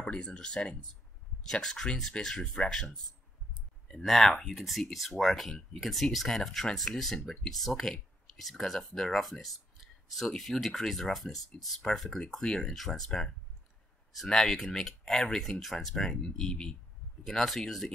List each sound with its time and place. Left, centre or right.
0.0 s speech: centre
3.9 s speech: centre
9.2 s a sound: centre
10.3 s speech: centre
15.9 s speech: centre